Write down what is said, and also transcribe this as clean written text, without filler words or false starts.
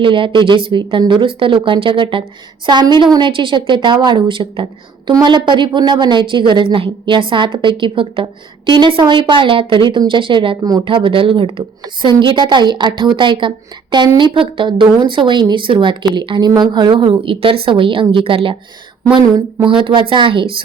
तेजस्वी, तंदुरुस्त लोकांच्या गटात सामील होण्याची शक्यता वाढवू शकतात. तुम्हाला परिपूर्ण बनायची गरज नाही. या सातपैकी फक्त तीन सवयी पाळल्या तरी तुमच्या शरीरात मोठा बदल घडतो. संगीताताई आठवताय का? त्यांनी फक्त दोन सवयींनी सुरुवात केली आणि मग हळूहळू इतर सवयी अंगीकारल्या. म्हणून महत्वाचं आहे.